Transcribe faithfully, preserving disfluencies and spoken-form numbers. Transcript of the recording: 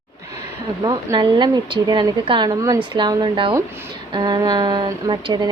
അപ്പോൾ നല്ല മെറ്റീരിയൽ, എനിക്ക് കാണുമ്പോൾ മനസ്സിലാവുന്നുണ്ടാവും മറ്റേതിനെ.